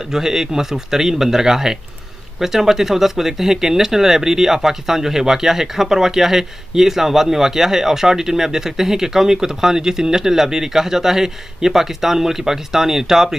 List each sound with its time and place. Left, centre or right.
0.1 s speech: centre